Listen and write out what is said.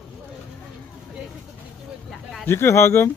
You could hug him.